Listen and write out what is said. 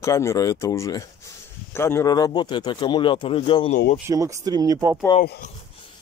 Камера это уже. Камера работает, аккумуляторы говно. В общем, экстрим не попал.